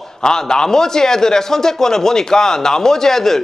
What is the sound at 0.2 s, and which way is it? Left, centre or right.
A man's voice, left.